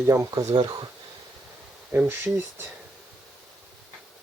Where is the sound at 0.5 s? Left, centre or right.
Right.